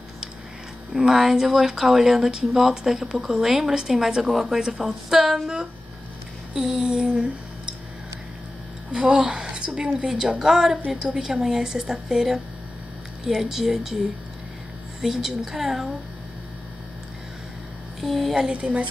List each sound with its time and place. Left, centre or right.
0.9 s speech: centre
8.9 s speech: centre
15.0 s a woman's voice: centre
18.0 s a woman's voice: centre
18.5 s a woman's voice: right